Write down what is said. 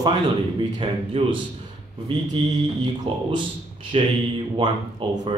Finally, we can use VDE equals J1 over